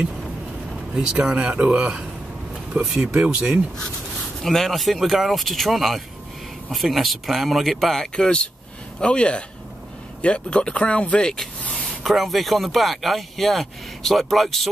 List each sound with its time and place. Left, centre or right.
1.2 s a man's voice: centre
4.4 s speech: centre
12.0 s speech: centre